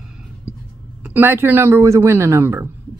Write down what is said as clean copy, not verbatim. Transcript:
Match your number with a winning number.